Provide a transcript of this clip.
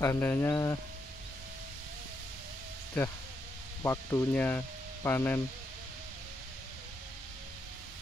Tandanya sudah waktunya panen.